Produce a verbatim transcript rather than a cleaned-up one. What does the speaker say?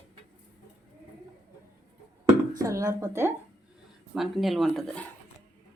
చల్లారిపోతే మనకి నిల్వ ఉంటుంది.